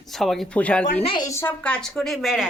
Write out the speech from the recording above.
সবাইকে প্রচার দিন। অপর্ণা এইসব কাজ করে বেড়ায়।